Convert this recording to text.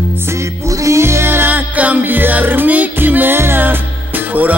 Si pudiera cambiar mi quimera por